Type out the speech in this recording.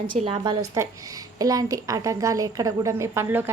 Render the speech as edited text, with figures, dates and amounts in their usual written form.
మంచి లాభాలు వస్తాయి. ఎలాంటి ఆటంకాలు ఎక్కడ కూడా మీ పనిలో.